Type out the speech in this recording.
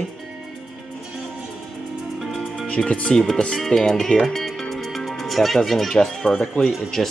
As you can see with the stand here, that doesn't adjust vertically, it just